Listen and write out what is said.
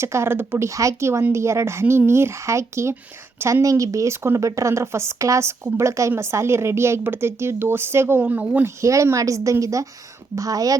ಖಾರದ ಪುಡಿ ಹಾಕಿ ಒಂದು ಎರಡು ಹನಿ ನೀರು ಹಾಕಿ ಚೆಂದಂಗಿ ಬೇಯಿಸ್ಕೊಂಡು ಬಿಟ್ರಂದ್ರೆ ಫಸ್ಟ್ ಕ್ಲಾಸ್ ಕುಂಬಳಕಾಯಿ ಮಸಾಲೆ ರೆಡಿ ಆಗಿಬಿಡ್ತೈತಿ. ದೋಸೆಗೂ ಅವ್ನು ಹೇಳಿ ಮಾಡಿಸ್ದಂಗಿದೆ ಬಾಯಾಗ.